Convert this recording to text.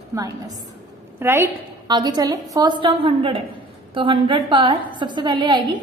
Minus, right. आगे चले, first term 100 है तो 100 पावर सबसे पहले आएगी।